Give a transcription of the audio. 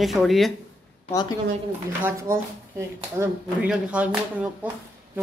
हो रही है। वहाँ को मैं दिखा चुका हूँ, अगर वीडियो दिखा दूँगा तो मैं आपको।